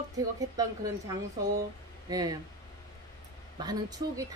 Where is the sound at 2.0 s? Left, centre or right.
Centre.